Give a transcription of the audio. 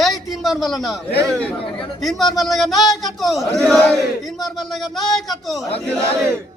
జై తీన్మార్ మల్లన్న, తీన్మార్ మల్లన్న గారి నాయకత్వం, తీన్మార్ మల్లన్న గారి నాయకత్వం.